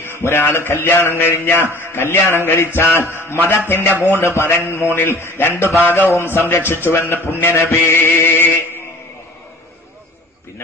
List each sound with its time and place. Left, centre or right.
0.0 s a man's voice: left
4.0 s a man's voice: left